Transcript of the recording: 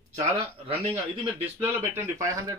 చాలా రన్నింగ్. ఇది మీరు డిస్ప్లేలో పెట్టండి, 500.